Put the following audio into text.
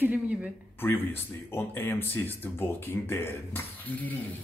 Film gibi. Previously on AMC's The Walking Dead.